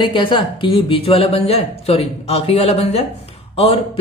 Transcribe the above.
कैसा कि ये बीच वाला बन जाए, सॉरी आखिरी वाला बन जाए और।